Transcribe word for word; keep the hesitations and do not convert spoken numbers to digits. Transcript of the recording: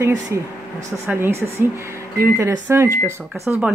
Tem esse, essa saliência assim. E o interessante, pessoal, que essas bolinhas